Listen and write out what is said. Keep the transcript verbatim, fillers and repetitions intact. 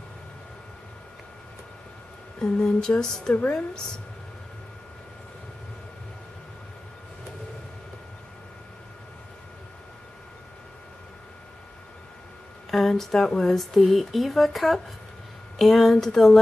And then just the rims. And that was the Eva cup and the